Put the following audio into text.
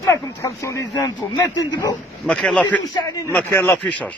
ماكم تخلصوا les impôts، ما تندبوا. ما كاين l'affichage.